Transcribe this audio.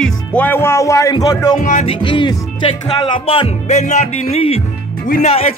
Boy, why him go down on the east? Check Calaban, Bernardini. We not.